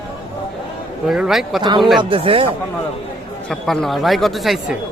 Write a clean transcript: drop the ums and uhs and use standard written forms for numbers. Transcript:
মনিরুল ভাই কত বললেন? 56। আর ভাই কত চাইছে?